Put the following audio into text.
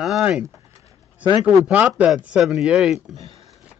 9. Sanko, we popped that 78.